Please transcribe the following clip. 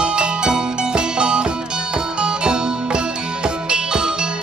(no speech)